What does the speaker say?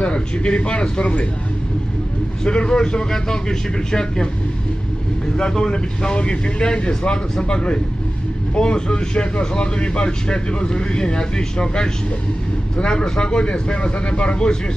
4 пары 100 рублей. Суперпрочные отталкивающие перчатки изготовлены по технологии Финляндии с латексом покрытием. Полностью защищает ваши ладони и пальчики от любых загрязнений отличного качества. Цена прошлогодняя, стоимость одной пары 80.